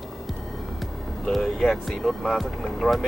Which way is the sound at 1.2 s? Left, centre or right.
Centre.